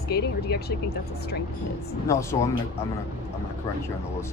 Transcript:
Skating, or do you actually think that's a strength of his? No, so I'm gonna correct you on the little.